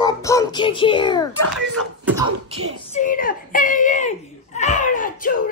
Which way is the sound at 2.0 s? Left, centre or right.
Centre.